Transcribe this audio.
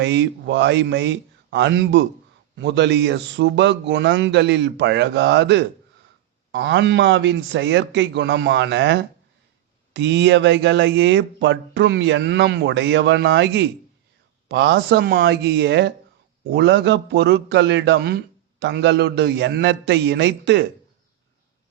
வாய்மை, அன்பு முதலிய சுப குணங்களில் பழகாது ஆன்மாவின் செயற்கை குணமான தீயவைகளையே பற்றும் எண்ணம் உடையவனாகி பாசமாகிய உலகப் பொருட்களிடம் தங்களது எண்ணத்தை இணைத்து.